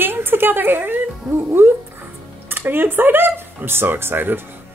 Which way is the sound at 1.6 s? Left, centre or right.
Right.